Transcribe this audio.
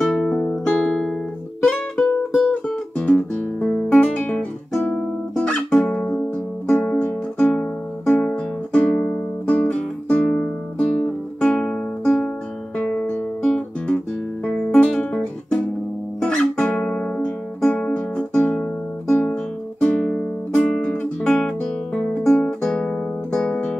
(no speech)